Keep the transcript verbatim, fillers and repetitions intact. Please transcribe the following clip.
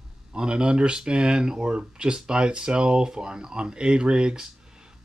On an underspin or just by itself or on, on aid rigs.